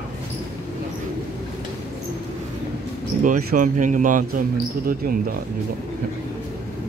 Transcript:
如果喜欢片，把咱们多多点我们的就。